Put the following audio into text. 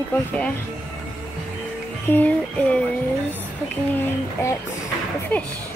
Uncle here. He is looking at the fish.